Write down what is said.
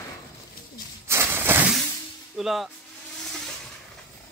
Ula.